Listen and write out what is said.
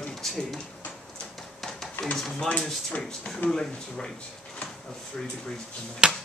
dt is minus 3. It's cooling at a rate of 3 degrees per minute.